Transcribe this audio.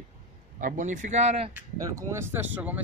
A bonificare è il comune stesso, come